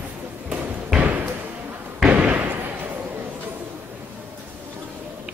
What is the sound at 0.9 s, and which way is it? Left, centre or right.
Basketball bounce, right.